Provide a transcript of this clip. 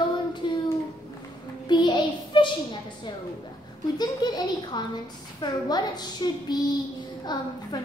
Going to be a fishing episode. We didn't get any comments for what it should be for.